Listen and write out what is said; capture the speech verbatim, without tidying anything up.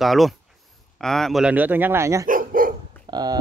Tòa luôn. À, một lần nữa tôi nhắc lại nhé. À,